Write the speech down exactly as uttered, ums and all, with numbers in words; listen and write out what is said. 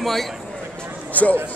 Mike. So.